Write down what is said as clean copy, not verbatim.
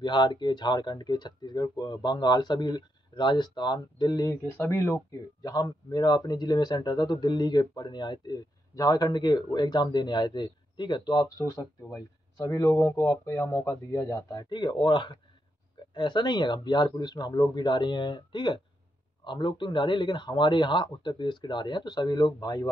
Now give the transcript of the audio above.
बिहार के, झारखंड के, छत्तीसगढ़, बंगाल, सभी, राजस्थान, दिल्ली के सभी लोग के, जहाँ मेरा अपने ज़िले में सेंटर था तो दिल्ली के पढ़ने आए थे, झारखंड के एग्ज़ाम देने आए थे, ठीक है। तो आप सोच सकते हो भाई, सभी लोगों को आपको यहाँ मौका दिया जाता है, ठीक है। और ऐसा नहीं है बिहार पुलिस में हम लोग भी डाले हैं, ठीक है, हम लोग तो नहीं डाले, लेकिन हमारे यहाँ उत्तर प्रदेश के डाले हैं, तो सभी लोग भाई।